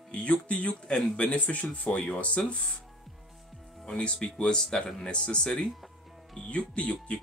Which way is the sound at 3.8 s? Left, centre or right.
Left.